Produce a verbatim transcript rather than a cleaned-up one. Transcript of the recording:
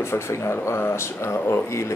Falefaigaluega o i le.